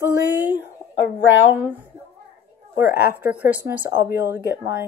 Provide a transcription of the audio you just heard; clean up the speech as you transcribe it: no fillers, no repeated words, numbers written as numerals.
Hopefully around or after Christmas, I'll be able to get my